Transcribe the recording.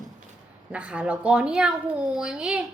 นะคะแล้วก็เนี่ยโอ้โหอย่างงี้